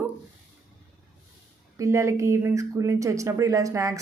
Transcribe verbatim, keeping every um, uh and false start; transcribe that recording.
పిల్లలకి evening school నుంచి వచ్చినప్పుడు ఇలా స్నాక్స్.